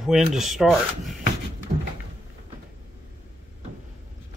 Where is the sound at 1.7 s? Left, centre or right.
Right.